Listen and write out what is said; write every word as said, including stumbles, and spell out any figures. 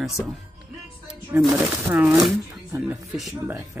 So remember the prawn and the fish in by.